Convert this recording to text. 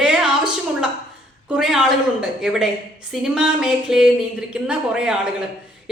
ആവശ്യമുള്ള കുറേ ആളുകളുണ്ട്. എവിടെ? സിനിമാ മേഖലയെ നിയന്ത്രിക്കുന്ന കുറേ ആളുകൾ.